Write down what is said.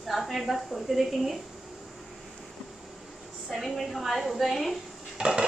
7 minute बाद खोल के देखेंगे। 7 मिनट हमारे हो गए हैं।